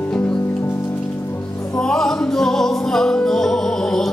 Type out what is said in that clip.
Quando fanno.